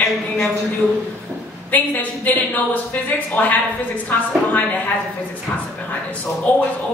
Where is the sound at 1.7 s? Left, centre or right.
Left.